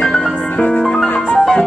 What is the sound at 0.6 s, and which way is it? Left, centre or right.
Music, left.